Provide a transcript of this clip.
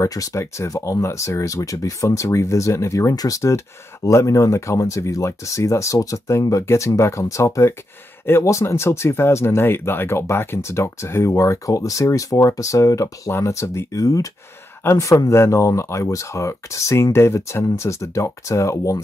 Retrospective on that series, which would be fun to revisit, and if you're interested, let me know in the comments if you'd like to see that sort of thing. But getting back on topic, it wasn't until 2008 that I got back into Doctor Who, where I caught the Series 4 episode Planet of the Ood, and from then on I was hooked, seeing David Tennant as the Doctor once